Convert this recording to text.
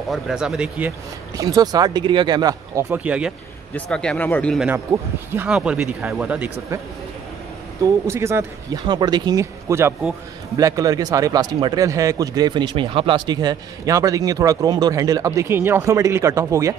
और ब्रेजा में देखिए 360 डिग्री का कैमरा ऑफर किया गया, जिसका कैमरा मॉड्यूल मैंने आपको यहाँ पर भी दिखाया हुआ था, देख सकते हैं। तो उसी के साथ यहाँ पर देखेंगे कुछ आपको ब्लैक कलर के सारे प्लास्टिक मटेरियल है, कुछ ग्रे फिनिश में यहाँ प्लास्टिक है। यहाँ पर देखेंगे थोड़ा Chrome door handle. अब देखिए engine automatically cut off हो गया।